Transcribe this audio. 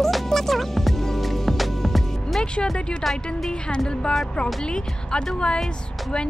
Make sure that you tighten the handlebar properly, otherwise when